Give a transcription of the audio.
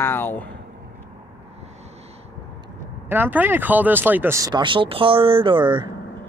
Wow. And I'm probably gonna call this like the special part or.